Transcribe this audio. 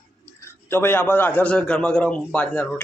તો ભાઈ, આ બાજુ હાજર છે ગરમા ગરમ બાજરીના રોટલા.